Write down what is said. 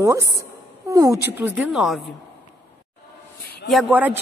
Os múltiplos de 9. E agora,